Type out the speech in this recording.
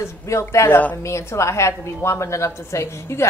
Just built that up in me until I had to be woman enough to say, you got.